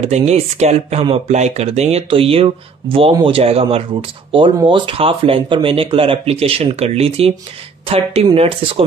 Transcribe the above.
देंगे, स्कैल्प पे हम अप्लाई कर देंगे तो ये वार्म हो जाएगा हमारा roots. Almost half length पर मैंने कलर एप्लीकेशन कर ली थी। 30 मिनट्स इसको।